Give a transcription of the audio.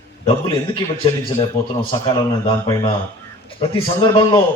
డబ్బులు ఎందుకు ఇవి చెల్లించలేకపోతున్నాం సకాలంలో, దానిపైన ప్రతి సందర్భంలో.